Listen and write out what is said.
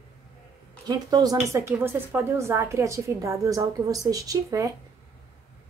Gente, tô usando isso aqui, vocês podem usar a criatividade, usar o que vocês tiver.